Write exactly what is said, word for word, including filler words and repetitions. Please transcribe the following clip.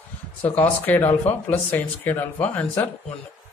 So cos squared alpha plus sine squared alpha, answer ஒன்று.